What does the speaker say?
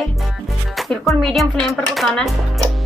बिल्कुल medium flame पर पकाना है।